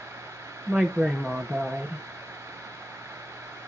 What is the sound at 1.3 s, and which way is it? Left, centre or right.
Speech, centre.